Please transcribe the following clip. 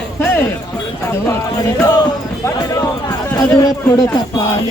చదువెప్పుడు తప్పాలి?